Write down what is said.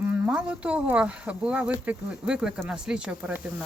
Мало того, була викликана слідчо-оперативна